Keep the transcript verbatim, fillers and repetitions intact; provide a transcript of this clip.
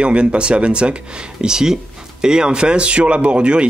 On vient de passer à vingt-cinq ici. Et enfin, sur la bordure,